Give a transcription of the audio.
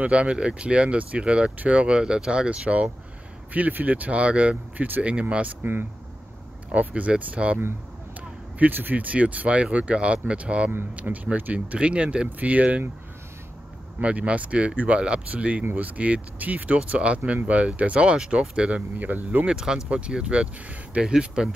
Nur damit erklären, dass die Redakteure der Tagesschau viele, viele Tage viel zu enge Masken aufgesetzt haben, viel zu viel CO2 rückgeatmet haben. Und ich möchte Ihnen dringend empfehlen, mal die Maske überall abzulegen, wo es geht, tief durchzuatmen, weil der Sauerstoff, der dann in Ihre Lunge transportiert wird, der hilft beim